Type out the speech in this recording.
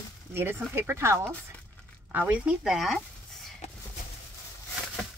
Needed some paper towels. Always need that.